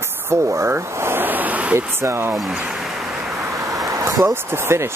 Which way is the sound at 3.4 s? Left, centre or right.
Right.